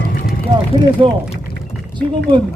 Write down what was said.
자, 그래서 지금은.